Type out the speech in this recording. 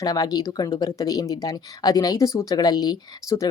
ಲಕ್ಷಣವಾಗಿ ಇದು ಕಂಡುಬರುತ್ತದೆ ಎಂದಿದ್ದಾನೆ. 15 ಸೂತ್ರಗಳಲ್ಲಿ.